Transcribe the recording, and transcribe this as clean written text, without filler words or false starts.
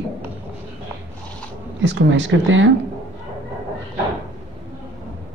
इसको मैच करते हैं।